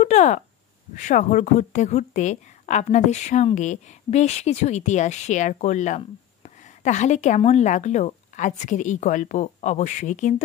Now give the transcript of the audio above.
শহর ঘুরতে ঘুরতে আপনাদের সঙ্গে বেশ কিছু ইতিহাস শেয়ার করলাম। তাহলে কেমন লাগলো আজকের এই গল্প অবশ্যই কিন্তু।